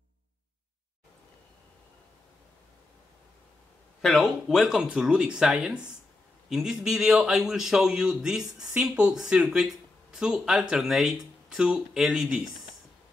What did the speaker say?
Hello, welcome to Ludiq Science. In this video I will show you this simple circuit to alternate two LEDs.